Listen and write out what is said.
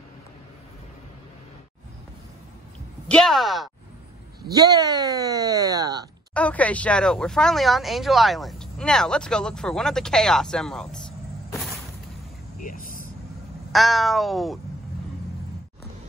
Yeah! Yeah! Okay, Shadow, we're finally on Angel Island. Now, let's go look for one of the Chaos Emeralds. Yes. Ow!